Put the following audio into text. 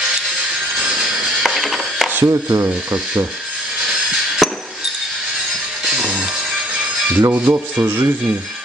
Все это как-то для удобства жизни.